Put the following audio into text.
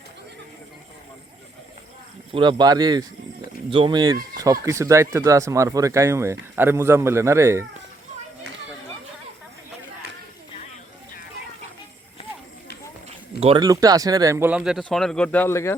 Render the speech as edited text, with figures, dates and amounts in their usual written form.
পুরা বাড়ির জমির সবকিছু দায়িত্ব তো আছে মার পরে কাইমে। আরে মুজাম্মেলে না রে। ঘরের লোকটা আসে না রে, আমি বললাম যে একটা সনের ঘর দেওয়ার লেগে।